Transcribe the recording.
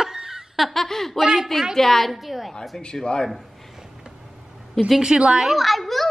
What do you think, Dad? I didn't do it. I think she lied. You think she lied? No, I will.